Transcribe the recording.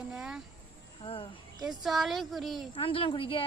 না। হ্যাঁ। তে চলই করি। আন্দোলন করি গে।